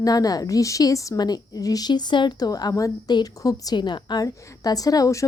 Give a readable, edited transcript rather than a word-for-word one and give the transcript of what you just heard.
না না, ঋষিস মানে ঋষি স্যার তো আমাদের খুব চেনা, আর তাছাড়া ওসব।